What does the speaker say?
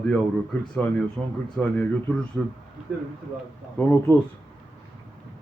Hadi yavru, 40 saniye, son 40 saniye götürürsün. Bitir bitir abi, tamam. Son 30.